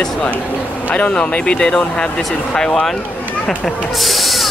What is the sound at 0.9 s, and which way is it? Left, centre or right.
Speech, left.